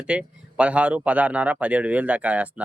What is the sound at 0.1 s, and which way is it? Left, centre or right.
Speech, centre.